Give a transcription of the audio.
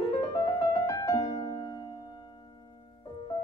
(no speech)